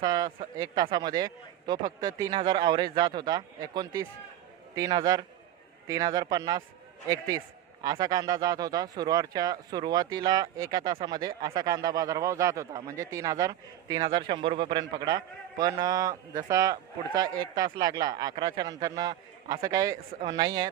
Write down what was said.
एक तासामध्ये तो फक्त 3000 ॲव्हरेज जात होता. 29, 3000, 3050, 31 असा कांदा जात होता. सुरुवातीला एका तासामध्ये असा कांदा बाजारभाव जात होता, म्हणजे 3000, 3100 रुपयेपर्यंत पकडा. पण जसा पुढचा एक तास लागला 11च्या नंतरनं, असं काही नाही आहे.